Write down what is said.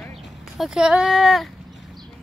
Okay.